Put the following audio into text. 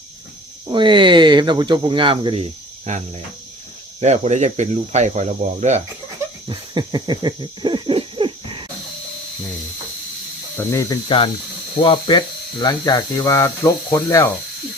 โอ้ย เห็นแต่ผู้จบผู้งามก็ดี นั่นแหละ แล้วผู้ใดอยากเป็นลูกใภ้ข้อยละบอกเด้อ นี่ ตอนนี้เป็นการคั่วเป็ด หลังจากที่ว่าลกขนแล้ว